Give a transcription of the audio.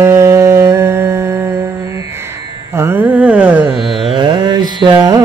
Shyama.